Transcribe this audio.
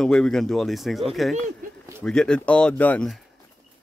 No way we're gonna do all these things. Okay, we get it all done.